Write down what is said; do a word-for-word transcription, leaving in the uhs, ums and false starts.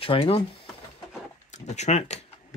Train on the track.